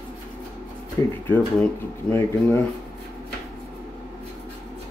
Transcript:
Huge difference it's making there.